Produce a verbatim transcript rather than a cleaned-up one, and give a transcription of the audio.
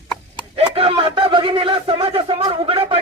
एका माता भगिनीला समाजासमोर उघडं.